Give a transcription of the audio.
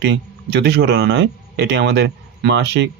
একটি জ্যোতিষ ঘটনা নয়, এটি আমাদের মাসিক।